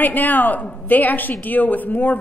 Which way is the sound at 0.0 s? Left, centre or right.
Left.